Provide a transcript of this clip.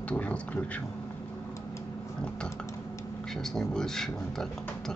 Тоже отключу. Вот так. Сейчас не будет шума. Так.